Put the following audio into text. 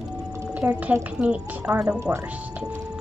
Their techniques are the worst.